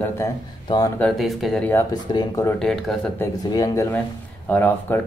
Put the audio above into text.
करते हैं तो ऑन करते इसके ज़रिए आप स्क्रीन को रोटेट कर सकते हैं किसी भी एंगल में, और ऑफ करते।